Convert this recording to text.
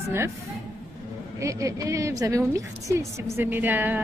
Et vous avez au myrtille si vous aimez la.